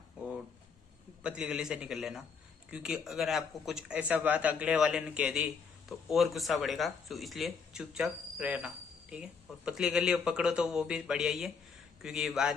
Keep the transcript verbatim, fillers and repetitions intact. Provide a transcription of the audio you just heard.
और पतली गली से निकल लेना, क्योंकि अगर आपको कुछ ऐसा बात अगले वाले ने कह दी तो और गुस्सा बढ़ेगा। तो इसलिए चुपचाप रहना, ठीक है। और पतली गली पकड़ो तो वो भी बढ़िया ही है, क्योंकि बाद।